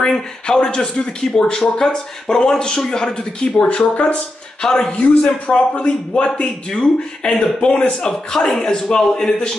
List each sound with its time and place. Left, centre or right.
0.0 s speech: left
3.5 s speech: left
4.6 s speech: left